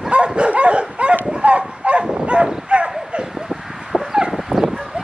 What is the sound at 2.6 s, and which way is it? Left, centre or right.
Bow-wow, right.